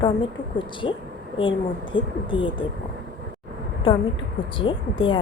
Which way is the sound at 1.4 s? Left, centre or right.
Left.